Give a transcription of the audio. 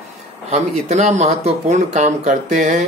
हम इतना महत्वपूर्ण काम करते हैं।